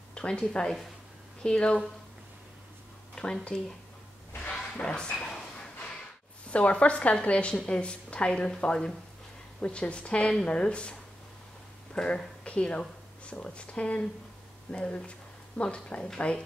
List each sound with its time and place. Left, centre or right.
0.1 s a woman's voice: centre
3.4 s speech: centre
4.5 s a sound: centre
6.5 s a woman's voice: left